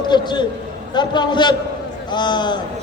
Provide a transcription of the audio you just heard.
করছি। তারপর আমাদের।